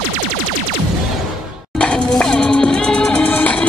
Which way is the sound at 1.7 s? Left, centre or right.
Left.